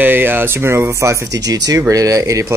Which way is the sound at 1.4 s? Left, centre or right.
Right.